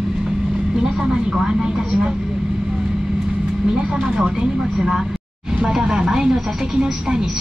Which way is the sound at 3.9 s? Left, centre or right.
Centre.